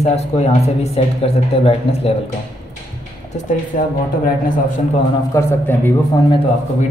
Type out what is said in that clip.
आप इसको यहाँ से भी सेट कर सकते हैं ब्राइटनेस लेवल को। तो इस तरीके से आप auto brightness option को ऑन ऑफ कर सकते हैं वीवो फ़ोन में। तो आपको वीडियो।